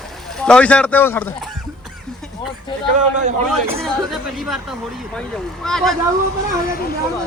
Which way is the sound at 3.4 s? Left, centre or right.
Centre.